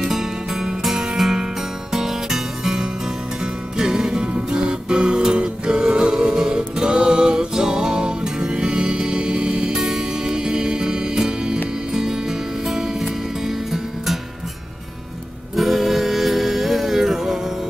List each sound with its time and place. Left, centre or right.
0.0 s music: centre
15.5 s music: centre